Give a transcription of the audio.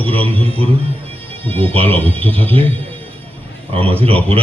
রন্ধন করুন। গোপাল অভুক্ত থাকলে আমাদের অপরাধ।